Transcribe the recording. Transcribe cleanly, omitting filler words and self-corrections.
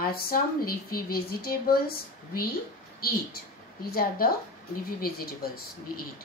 Are some leafy vegetables we eat. These are the leafy vegetables we eat.